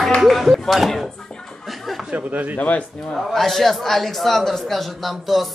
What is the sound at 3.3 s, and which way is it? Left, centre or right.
A man's voice, centre.